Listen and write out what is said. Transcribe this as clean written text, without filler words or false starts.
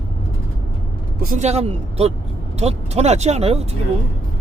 그 승차감 더 낫지 않아요? 어떻게 보면.